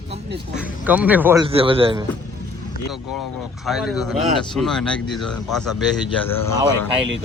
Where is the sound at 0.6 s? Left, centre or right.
Centre.